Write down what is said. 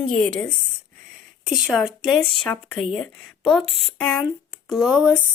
Giyeriz. Tişörtle şapkayı. Boots and gloves.